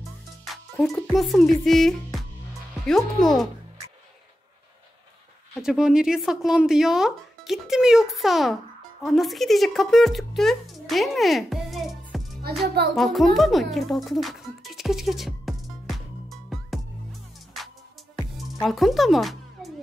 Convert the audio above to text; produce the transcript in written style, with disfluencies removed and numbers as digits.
Korkutmasın bizi. Yok mu? Acaba nereye saklandı ya? Gitti mi yoksa? Aa, nasıl gidecek? Kapı örtüktü. Değil mi? Evet. Acaba balkonda mı? Gel balkona bakalım. Geç geç geç. Balkonda mı?